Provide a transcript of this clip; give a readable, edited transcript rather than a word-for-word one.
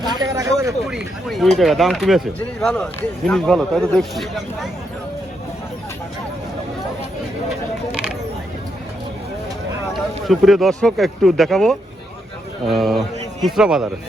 20 টাকা দাম কমেছে। জিনিস ভালো, জিনিস ভালো, তাই তো দেখছি। সুপ্রিয় দর্শক, একটু দেখাবো খুচরা বাজার।